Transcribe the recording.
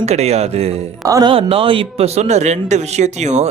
கிடையாது. ஆனா நான் இப்ப சொன்ன ரெண்டு விஷயத்தையும்